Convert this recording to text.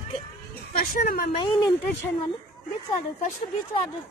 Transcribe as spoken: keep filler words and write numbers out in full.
First நம்ம main intention வந்து beach water. First beach water.